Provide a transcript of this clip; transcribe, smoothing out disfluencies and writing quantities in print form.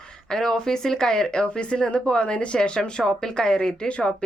അങ്ങനെ ഓഫീസിൽ നിന്ന് പോകുന്നതിന് ശേഷം ഷോപ്പിൽ കയറിയിട്ട് ഷോപ്പിൽ.